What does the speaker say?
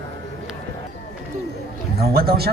90 अंशात.